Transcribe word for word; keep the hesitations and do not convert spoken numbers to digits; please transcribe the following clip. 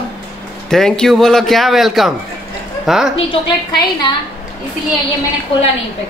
Thank you बोलो, क्या welcome? हाँ, इतनी चॉकलेट खाई ना, इसलिए ये मैंने खोला नहीं।